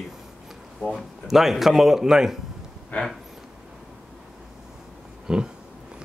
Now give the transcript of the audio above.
Nine, come out nine. Huh?